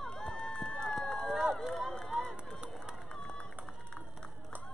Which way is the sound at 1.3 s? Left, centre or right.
Centre.